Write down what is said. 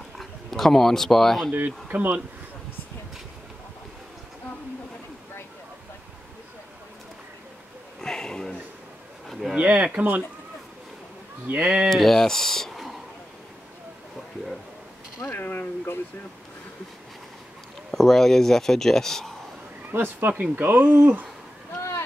Come on, Spy. Come on, dude. Come on. Yeah, come on. Yeah. Yes. Fuck yeah. I haven't got this now. Aurelia, Zephyr, Jess. Let's fucking go.